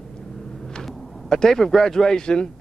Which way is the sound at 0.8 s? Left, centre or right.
Centre.